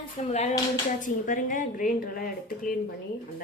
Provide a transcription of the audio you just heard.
நம்ம வேலைலாம் முடிச்சாச்சு. இங்கே பாருங்கள், கிரைண்டரெல்லாம் எடுத்து க்ளீன் பண்ணி அந்த.